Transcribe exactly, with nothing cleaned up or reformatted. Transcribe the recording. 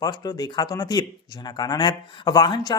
સ્પષ્ટ દેખાતો નથી, જેના કારણે વાહન ચાલક.